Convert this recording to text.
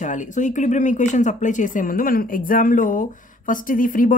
So equilibrium equations apply చేసే ముందు మనం ఎగ్జామ్లో ఫస్ట్ ఇది ఫ్రీ.